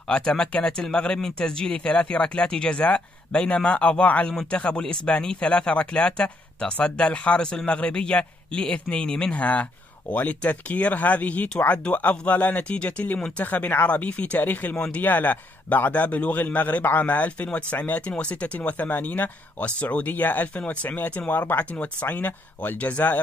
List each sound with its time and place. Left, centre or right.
0.1 s a man's voice: centre; by 23.2 s left